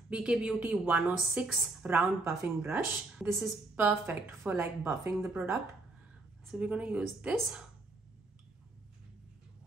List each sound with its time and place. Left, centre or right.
0.1 s a woman's voice: centre